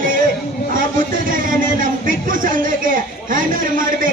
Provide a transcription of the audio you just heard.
ಆ ಬುದ್ಧಗಯನೆ ನಮ್ಮ ಬಿಕ್ಕು ಸಂಘಕ್ಕೆ ಹ್ಯಾಂಡ್ ಓವರ್ ಮಾಡ್ಬೇಕು.